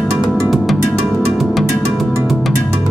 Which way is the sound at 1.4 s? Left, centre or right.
Centre.